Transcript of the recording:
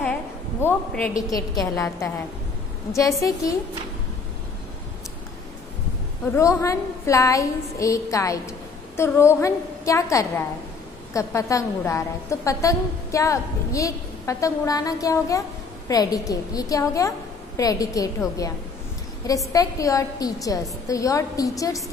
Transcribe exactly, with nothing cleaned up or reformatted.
है वो प्रेडिकेट कहलाता है। जैसे कि रोहन flies a kite, तो रोहन क्या कर रहा है? पतंग उड़ा रहा है। तो पतंग क्या, ये पतंग उड़ाना क्या हो गया? प्रेडिकेट। ये क्या हो गया? प्रेडिकेट हो गया। Respect your teachers, तो your teachers.